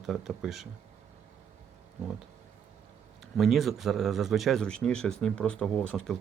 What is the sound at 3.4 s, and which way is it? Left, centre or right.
Speech, centre.